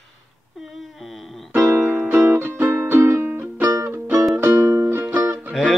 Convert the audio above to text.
(no speech)